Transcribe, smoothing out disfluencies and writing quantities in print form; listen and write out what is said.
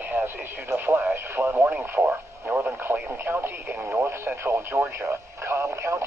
Has issued a flash flood warning for northern Clayton County in north central Georgia, Cobb County.